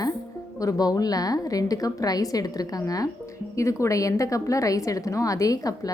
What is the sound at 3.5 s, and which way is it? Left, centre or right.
A woman's voice, left.